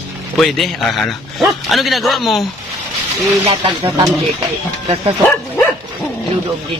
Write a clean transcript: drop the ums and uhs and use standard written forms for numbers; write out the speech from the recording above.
Pwede? Ah, ano? Ano ginagawa mo? Ilatag sa tangke kay sa ludob din.